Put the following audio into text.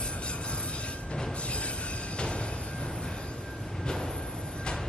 (no speech)